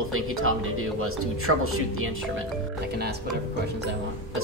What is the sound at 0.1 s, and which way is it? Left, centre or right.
Music, right.